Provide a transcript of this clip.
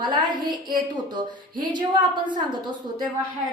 मला हे येत होतं, हे जेव्हा आपण सांगत असतो तेव्हा हॅड.